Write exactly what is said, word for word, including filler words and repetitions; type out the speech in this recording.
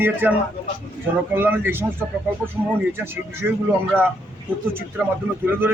নিয়েছেন, জনকল্যাণের যে সমস্ত প্রকল্পসমূহ নিয়েছেন, সেই বিষয়গুলো আমরা তথ্যচিত্রের মাধ্যমে তুলে ধরে।